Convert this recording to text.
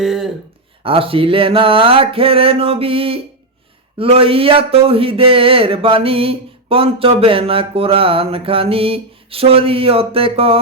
আসিলেন আখেরে নবী লইয়া তৌহিদের বাণী, পঞ্চবেনা কোরআন খানি শরীয়তে।